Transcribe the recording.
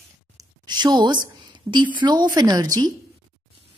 shows the flow of energy.